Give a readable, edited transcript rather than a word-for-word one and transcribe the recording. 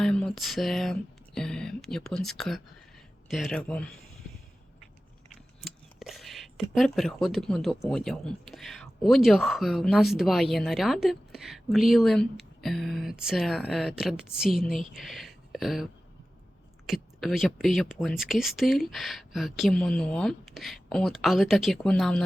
Це японське дерево. Тепер переходимо до одягу. Одяг у нас два є наряди в Ліли. Це традиційний японський стиль, кімоно. От, але так як вона в нас